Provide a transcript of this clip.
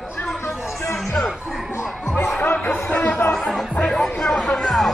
Children's future. It's time to stand up and protect our children now.